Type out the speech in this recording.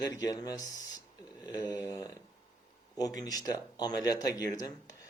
Gelmez o gün işte ameliyata girdim.